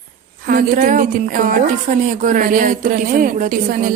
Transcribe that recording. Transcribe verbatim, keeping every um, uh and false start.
ಹಾಗೆ ತಿಂಡಿ ತಿನ್ಕೊಂಡು ಟಿಫನ್ ಹೇಗೋ ರೆಡಿ ಆಯ್ತು. ಟಿಫನ್ ಕೂಡ ಟಿಫನ್.